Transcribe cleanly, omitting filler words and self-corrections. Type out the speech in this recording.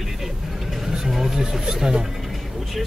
Сейчас мы вот здесь вот встанем.